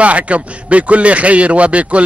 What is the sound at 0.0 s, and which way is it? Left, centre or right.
A man's voice, right.